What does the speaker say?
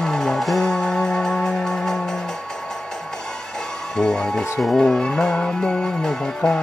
夜で壊れそうなものばか。